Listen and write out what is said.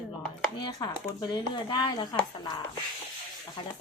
รียบร้อยเนี่ยค่ะ คนไปเรื่อยๆได้แล้วค่ะสลาม นะคะจะ